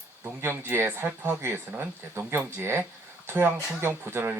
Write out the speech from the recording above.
농경지에 살포하기 위해서는 농경지의 토양 환경 보존을.